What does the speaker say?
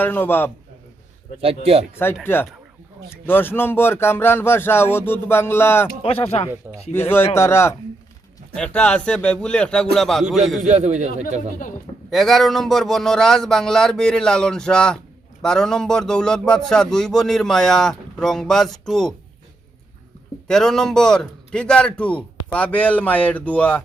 নবাব। চারটা। চারটা। 10 নম্বর কামরান ভাষা ওদুদ বাংলা বিজয় তারা। একটা আছে বেবুলে, একটা গুড়া বাদ পড়ে গেছে। দুইটা আছে ভাই, চারটা। 11 নম্বর বনরাজ বাংলার বীর লালন শাহ। 12 নম্বর দৌলত বাদশাহ দুই বনির মায়া রংবাজ 2। 13 নম্বর টিগার 2 পাবেল মায়ের দুয়া।